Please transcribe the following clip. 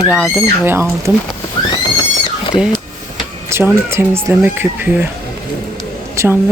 Geldim, boya aldım. Bir de cam temizleme köpüğü. Cam.